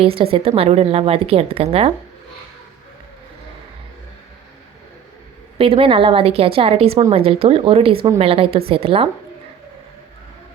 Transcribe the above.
பேஸ்ட்டை சேர்த்து மறுபடியும் நல்லா வதக்கி எடுத்துக்கோங்க. இப்போ இதுவுமே நல்லா வதக்கியாச்சு. அரை டீஸ்பூன் மஞ்சள் தூள், 1 டீஸ்பூன் மிளகாய் தூள் சேர்த்துடலாம்.